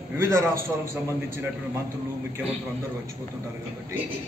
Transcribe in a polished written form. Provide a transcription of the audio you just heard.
వివిధ రాష్ట్రాలకు సంబంధించినటువంటి మంత్రులు, ముఖ్యమంత్రులు అందరూ వచ్చిపోతుంటారు కాబట్టి.